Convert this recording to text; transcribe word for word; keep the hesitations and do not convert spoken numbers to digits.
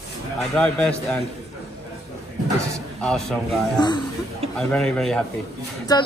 I drive best and this is awesome guy and I'm very, very happy.